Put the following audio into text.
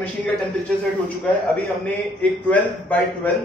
Machine का temperature set हो चुका है। अभी हमने एक 12 बाई 12।